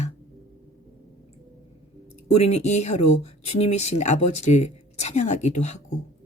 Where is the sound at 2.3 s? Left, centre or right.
Left.